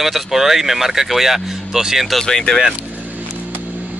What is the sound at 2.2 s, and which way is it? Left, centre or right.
Speech, centre.